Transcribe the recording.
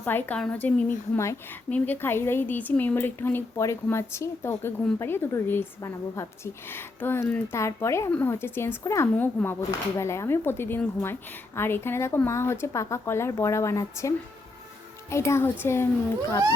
পাই, কারণ হচ্ছে মিমি ঘুমায়। মিমিকে খাইয়ে দাইয়ে দিয়েছি, মিমি বলে একটুখানি পরে ঘুমাচ্ছি, তো ওকে ঘুম পাড়িয়ে দুটো রিলস বানাবো ভাবছি। তো তারপরে হচ্ছে চেঞ্জ করে আমিও ঘুমাবো দুপুরবেলায়, আমিও প্রতিদিন ঘুমাই। আর এখানে দেখো মা হচ্ছে পাকা কলার বড়া বানাচ্ছে। এটা হচ্ছে।